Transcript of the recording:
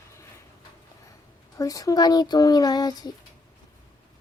거기 순간이동이 나야지.